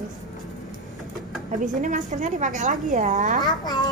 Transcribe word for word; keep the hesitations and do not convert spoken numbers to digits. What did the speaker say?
Habis ini maskernya dipakai lagi ya. Oke.